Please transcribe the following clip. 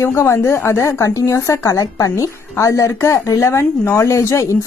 இவங்க வந்து அதை கண்டினியூஸாக கலெக்ட் பண்ணி அதில் இருக்க ரிலவெண்ட் நாலேஜை.